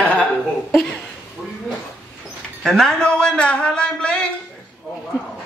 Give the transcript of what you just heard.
And I know when that hotline bling. Oh, wow.